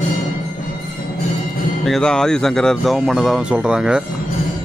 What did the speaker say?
இங்கே தான் ஆதிசங்கரர் தவம் பண்ணதாகவும் சொல்கிறாங்க.